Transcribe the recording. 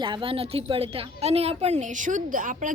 લાવવા નથી પડતા અને આપણને શુદ્ધ આપણા.